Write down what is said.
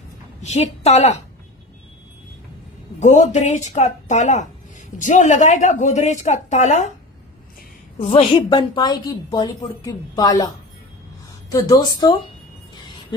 ये ताला, गोदरेज का ताला, जो लगाएगा गोदरेज का ताला वही बन पाएगी बॉलीवुड की बाला। तो दोस्तों।